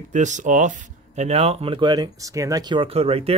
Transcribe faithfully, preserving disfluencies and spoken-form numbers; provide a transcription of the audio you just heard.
This off, and now I'm gonna go ahead and scan that Q R code right there.